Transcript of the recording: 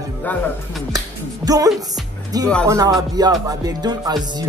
Don't think on our behalf, I beg. Don't assume.